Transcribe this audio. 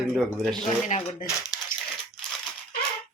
ఒక బ్రష్. ఇదిగోండి నా గుడ్డ.